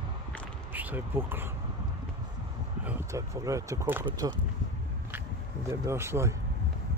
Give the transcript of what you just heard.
Što je puklo. Evo, taj, pogledajte koliko to debeo sloj.